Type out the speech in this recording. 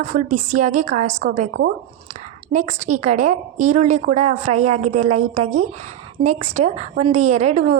Full ಬಿಸಿಯಾಗಿ ಕಾಯಿಸ್ಕೋಬೇಕು. Next ಈ ಕಡೆ ಈರುಳ್ಳಿ ಕೂಡ ಫ್ರೈ ಆಗಿದೆ ಲೈಟಾಗಿ. ನೆಕ್ಸ್ಟ್ ಒಂದು ಎರಡು.